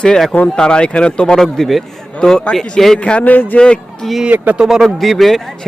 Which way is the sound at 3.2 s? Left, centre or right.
Left.